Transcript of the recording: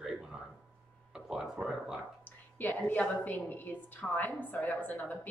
When I applied for it, like. Yeah, and the other thing is time. Sorry, that was another